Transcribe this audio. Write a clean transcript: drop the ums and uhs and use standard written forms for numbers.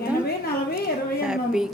80 40 20. Happy.